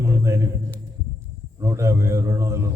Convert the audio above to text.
అయినవి 150, 200.